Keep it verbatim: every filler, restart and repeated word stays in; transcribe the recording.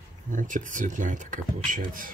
Видите, это цветная такая получается.